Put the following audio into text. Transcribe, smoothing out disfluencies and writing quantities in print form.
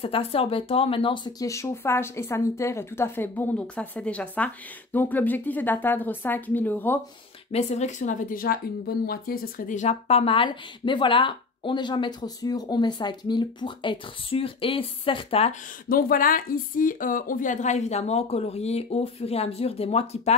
C'est assez embêtant. Maintenant, ce qui est chauffage et sanitaire est tout à fait bon. Donc ça, c'est déjà ça. Donc l'objectif est d'atteindre 5000 euros. Mais c'est vrai que si on avait déjà une bonne moitié, ce serait déjà pas mal. Mais voilà, on n'est jamais trop sûr, on met 5000 pour être sûr et certain. Donc voilà, ici, on viendra évidemment colorier au fur et à mesure des mois qui passent.